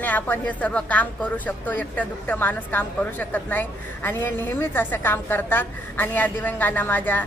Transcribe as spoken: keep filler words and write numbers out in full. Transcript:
आपण हे सर्व काम करू शकतो. एकटं दुकटं माणूस काम करू शकत नाही आणि हे नेहमीच असं काम करतात आणि या दिव्यांगांना माझ्या.